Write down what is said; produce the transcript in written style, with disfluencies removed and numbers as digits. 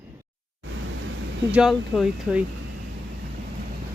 জল থই থই।